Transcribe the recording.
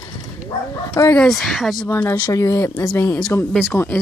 Alright guys, I just wanted to show you it. It's going.